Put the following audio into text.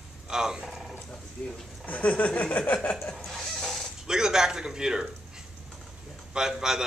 Look at the back of the computer. By the.